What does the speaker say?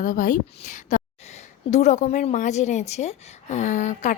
ভাই। তা দু রকমের মাছ এনেছে।